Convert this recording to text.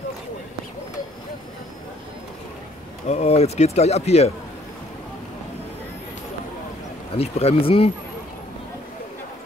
Oh, oh, jetzt geht's gleich ab hier. Kann ich bremsen?